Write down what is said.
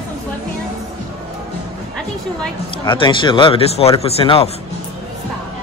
Some sweatpants. I think she'll like some. I think she'll love it. It's 40% off. Stop.